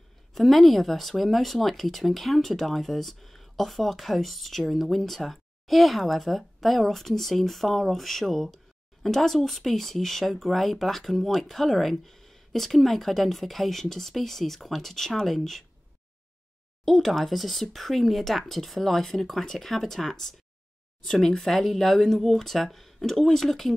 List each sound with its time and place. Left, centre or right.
0.3 s speech: centre
16.8 s speech: centre
19.7 s speech: centre